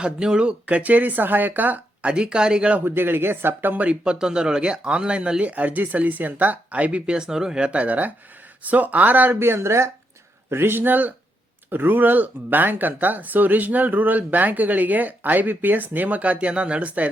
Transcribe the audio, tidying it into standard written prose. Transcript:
17 ಕಚೇರಿ ಸಹಾಯಕ ಅಧಿಕಾರಿಗಳ ಹುದ್ದೆಗಳಿಗೆ ಸೆಪ್ಟೆಂಬರ್ 21ರೊಳಗೆ ಆನ್ಲೈನ್ನಲ್ಲಿ ಅರ್ಜಿ ಸಲ್ಲಿಸಿ ಅಂತ ಐಬಿಪಿಎಸ್ನವರು ಹೇಳ್ತಾ ಇದ್ದಾರೆ. ಸೊ ಆರ್ಆರ್ಬಿ ಅಂದರೆ regional rural bank ಅಂತ. So regional rural ಬ್ಯಾಂಕ್ಗಳಿಗೆ ಐಬಿಪಿಎಸ್ ನೇಮಕಾತಿಯನ್ನು ನಡೆಸ್ತಾ ಇದೆ.